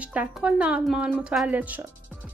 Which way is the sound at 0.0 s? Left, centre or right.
Right.